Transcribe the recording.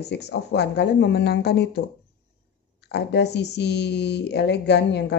Six of Wands, kalian memenangkan itu. Ada sisi elegan yang